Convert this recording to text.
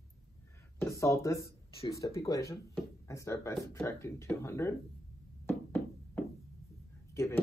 To solve this two-step equation, I start by subtracting 200, giving